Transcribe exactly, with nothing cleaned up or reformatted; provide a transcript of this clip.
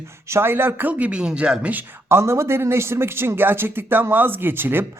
Şairler kıl gibi incelmiş, anlamı derinleştirmek için gerçeklikten vazgeçilip